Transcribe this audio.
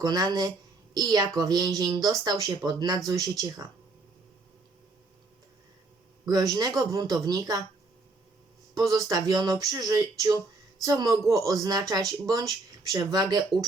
Pokonany i jako więzień dostał się pod nadzór Sieciecha. Groźnego buntownika pozostawiono przy życiu, co mogło oznaczać bądź przewagę.